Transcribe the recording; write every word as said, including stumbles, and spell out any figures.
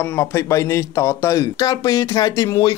ន់ម្ភៃបីនេះតទៅ។ កាលពីថ្ងៃទីមួយ